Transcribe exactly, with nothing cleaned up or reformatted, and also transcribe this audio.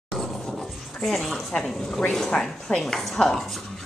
Granny is having a great time playing with Tug.